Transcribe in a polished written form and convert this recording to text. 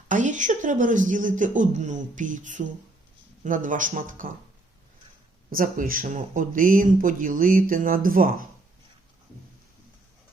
А якщо треба розділити одну піцу на два шматка? Запишемо 1 поділити на 2.